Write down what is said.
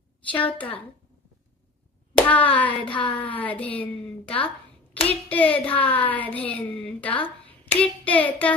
चौताल। धा धा धिन ता किट धा धिन ता किट।